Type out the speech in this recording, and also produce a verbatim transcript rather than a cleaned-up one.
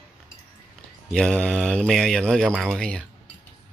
Giờ me giờ nó ra màu rồi cả nhà.